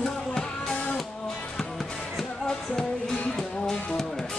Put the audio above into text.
I won't hesitate no more.